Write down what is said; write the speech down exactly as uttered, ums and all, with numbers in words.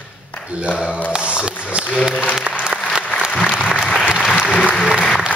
La sensación.